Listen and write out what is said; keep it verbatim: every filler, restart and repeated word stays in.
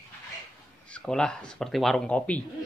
Sekolah seperti warung kopi.